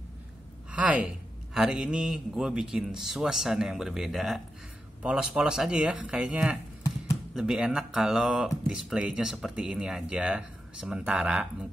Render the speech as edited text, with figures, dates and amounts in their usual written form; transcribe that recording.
Hai, hari ini gue bikin suasana yang berbeda. Polos-polos aja ya, kayaknya lebih enak kalau displaynya seperti ini aja sementara.